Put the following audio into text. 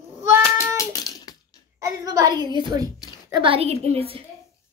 1। अरे इसमें बाहर गिर गई, सॉरी, तो बाहर ही गिर गई मेरे से।